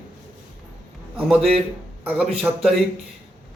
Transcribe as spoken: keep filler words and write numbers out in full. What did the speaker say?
আমাদের আগামী সাত তারিখ।